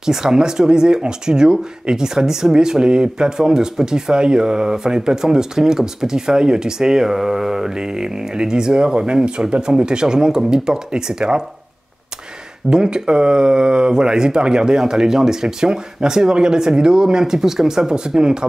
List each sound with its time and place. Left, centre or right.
0.0 s speech: centre
12.6 s speech: right